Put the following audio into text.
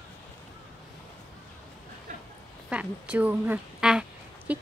Phạm Chuông ha. À, chiếc.